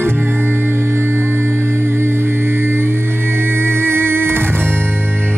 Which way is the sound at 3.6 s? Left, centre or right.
Right.